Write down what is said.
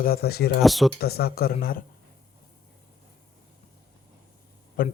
उडदाचा शिरा असतो तसा करणार. पण.